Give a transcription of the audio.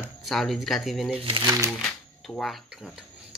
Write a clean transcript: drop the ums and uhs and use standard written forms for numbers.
Sa vle di 89 03 30.